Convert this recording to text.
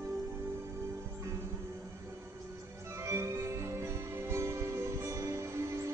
(no speech)